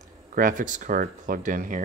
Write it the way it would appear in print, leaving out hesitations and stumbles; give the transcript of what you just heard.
Graphics card plugged in here.